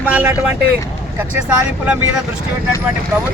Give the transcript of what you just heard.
అటువంటి కక్ష సాధింపుల మీద దృష్టి పెట్టినటువంటి ప్రభుత్వం.